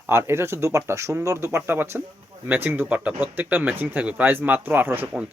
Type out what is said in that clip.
আর এটা হচ্ছে দুপাট্টা, সুন্দর দুপাট্টা পাচ্ছেন, ম্যাচিং দুপাট্টা, প্রত্যেকটা ম্যাচিং থাকবে। প্রাইস মাত্র 1850।